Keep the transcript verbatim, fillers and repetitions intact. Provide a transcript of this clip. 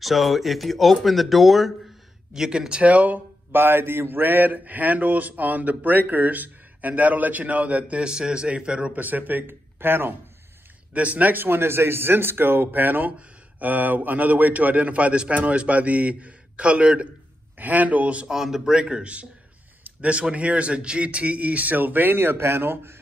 So if you open the door, you can tell by the red handles on the breakers, and that'll let you know that this is a Federal Pacific panel. This next one is a Zinsco panel. Uh, another way to identify this panel is by the colored handles on the breakers. This one here is a G T E Sylvania panel.